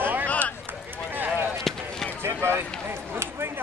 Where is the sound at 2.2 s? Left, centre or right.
Right.